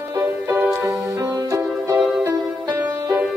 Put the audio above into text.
(no speech)